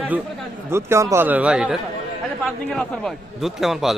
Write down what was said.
দুধ কেমন পাওয়া যাবে ভাই এটার? আচ্ছা, 5 দিনের বাচ্চার বয়স। দুধ কেমন পাওয়া যাবে?